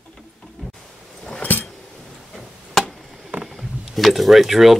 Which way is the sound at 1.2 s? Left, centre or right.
Left.